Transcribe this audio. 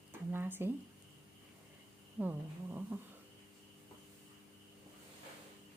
ทำหน้าสิ โอ้โห